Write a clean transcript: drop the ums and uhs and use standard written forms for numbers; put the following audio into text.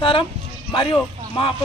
మరియు మా.